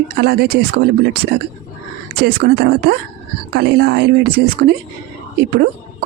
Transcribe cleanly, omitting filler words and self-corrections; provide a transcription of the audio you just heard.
అలాగే చేసుకోవాలి బుల్లెట్స్ లాగా. చేసుకున్న తర్వాత కళాయిలో ఆయిల్ వేడి చేసుకుని ఇప్పుడు.